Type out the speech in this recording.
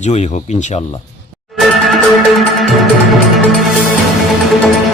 জয়ী হোক ইনশাআল্লাহ।